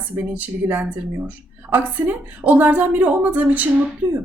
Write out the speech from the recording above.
Beni hiç ilgilendirmiyor. Aksine onlardan biri olmadığım için mutluyum.